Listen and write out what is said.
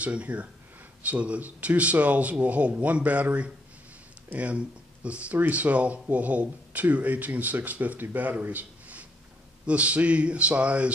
In here. So the two cells will hold one battery and the three cell will hold two 18650 batteries. The C size.